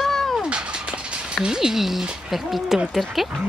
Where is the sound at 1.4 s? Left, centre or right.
Centre.